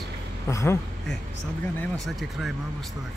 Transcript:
Aha. E, sad ga nema, sad će krajem avgusta da.